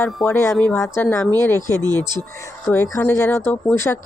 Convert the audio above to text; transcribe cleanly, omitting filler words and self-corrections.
তারপরে আমি ভাতটা নামিয়ে রেখে দিয়েছি। তো এখানে যেন তো পুঁইশাক।